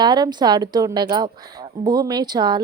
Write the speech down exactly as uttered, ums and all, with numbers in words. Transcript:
Carroms ఆడుతూ ఉండగా భూమి చాలా.